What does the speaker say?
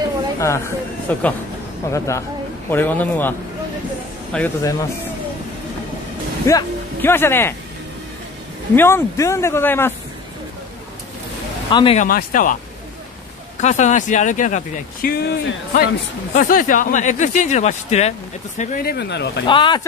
ああ、そっか。わかった。俺は飲むわ。ありがとうございます。うわ、来ましたね。ミョンドゥンでございます。雨が増したわ。傘なしで歩けなくなってきて、急に。はい。あ、そうですよ。お前、 exchange の場所知ってる？セブンイレブンならわかります。ああ、ち